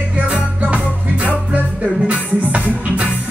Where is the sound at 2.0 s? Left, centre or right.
Right.